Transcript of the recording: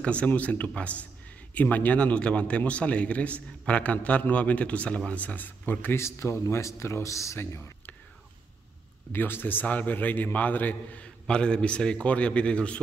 Descansemos en tu paz y mañana nos levantemos alegres para cantar nuevamente tus alabanzas. Por Cristo nuestro Señor. Dios te salve, Reina y Madre, Madre de misericordia, vida y dulzura.